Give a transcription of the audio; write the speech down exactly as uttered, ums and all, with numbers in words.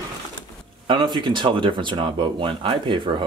I don't know if you can tell the difference or not, but when I pay for a